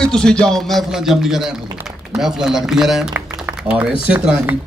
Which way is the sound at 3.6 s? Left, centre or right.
Centre.